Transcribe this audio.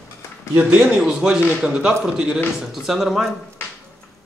Єдиний узгоджений кандидат проти Ірини Сех. То це нормально?